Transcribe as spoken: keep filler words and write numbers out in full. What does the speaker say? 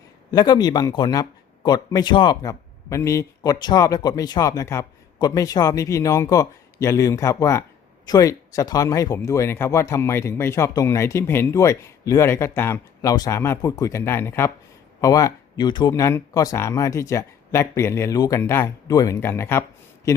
แล้วก็มีบางคนครับกดไม่ชอบครับมันมีกดชอบและกดไม่ชอบนะครับกดไม่ชอบนี่พี่น้องก็อย่าลืมครับว่าช่วยสะท้อนมาให้ผมด้วยนะครับว่าทำไมถึงไม่ชอบตรงไหนที่เห็นด้วยหรืออะไรก็ตามเราสามารถพูดคุยกันได้นะครับเพราะว่า YouTube นั้นก็สามารถที่จะแลกเปลี่ยนเรียนรู้กันได้ด้วยเหมือนกันนะครับ